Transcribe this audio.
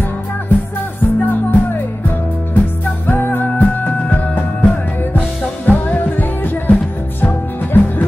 Остаться с тобой, с тобой, но со мною движет, в чем меня.